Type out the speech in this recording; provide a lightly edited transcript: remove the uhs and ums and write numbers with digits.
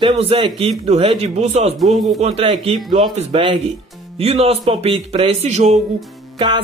Temos a equipe do Red Bull Salzburgo contra a equipe do Wolfsberg. E o nosso palpite para esse jogo, casa